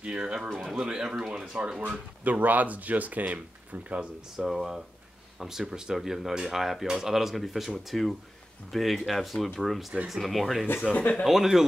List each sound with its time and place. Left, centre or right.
0.2 s speech: centre
1.8 s speech: right
4.5 s speech: centre
10.9 s speech: left
11.2 s speech: centre